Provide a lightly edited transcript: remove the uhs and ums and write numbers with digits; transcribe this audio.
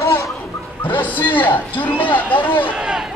Россия, тюрьма, народ!